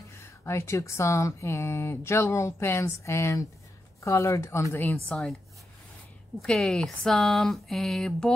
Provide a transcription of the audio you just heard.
I took some gel roll pens and colored on the inside. Okay, some